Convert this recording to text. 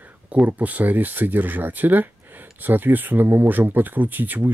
корпуса резцедержателя. Соответственно, мы можем подкрутить выше.